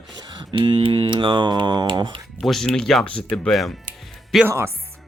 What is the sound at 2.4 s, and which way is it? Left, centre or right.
Speech, centre.